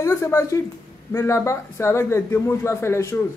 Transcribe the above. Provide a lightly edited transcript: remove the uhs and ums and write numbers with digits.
C'est magique. Mais là-bas, c'est avec les démons que tu vas faire les choses.